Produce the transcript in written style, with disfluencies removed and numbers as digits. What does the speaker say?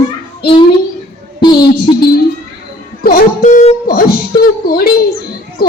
MA, PhD, কত কষ্ট করে।